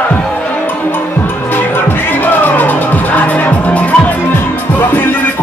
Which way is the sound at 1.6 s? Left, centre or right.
Left.